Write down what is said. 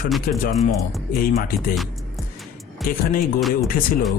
দার্শনিকের জন্ম এই মাটিতেই। এখানেই গড়ে উঠেছিল।